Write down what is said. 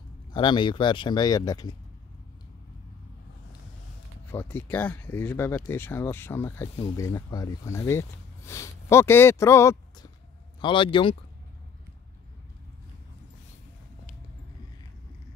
Reméljük, versenyben érdekli. Fatike, ő is bevetésen lassan, meg hát Nyúbének várjuk a nevét. Oké, trott! Haladjunk!